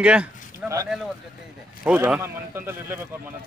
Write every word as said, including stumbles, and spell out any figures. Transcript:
ಹೌದಾ? ಮನೆತನದಲ್ಲಿ ಇರಲೇಬೇಕು ಅವ್ರ ಮನೆ.